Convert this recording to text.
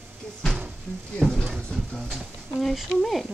No entiendo los resultados. Más o menos.